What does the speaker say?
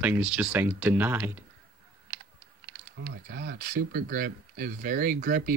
Thing is just saying denied. Oh my god, Supergrip is very grippy